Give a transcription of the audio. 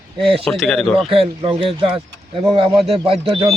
মূর্তি কারিগর। লোকেল রঙ্গেশ দাস এবং আমাদের বাদ্যযন্ত্র।